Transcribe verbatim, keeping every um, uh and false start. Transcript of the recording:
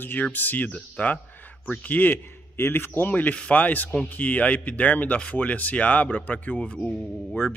De herbicida, tá? Porque ele, como ele faz com que a epiderme da folha se abra para que o, o herbicida